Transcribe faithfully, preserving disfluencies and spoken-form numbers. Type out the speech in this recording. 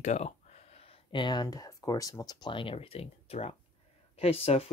Go. And of course, multiplying everything throughout. Okay, so if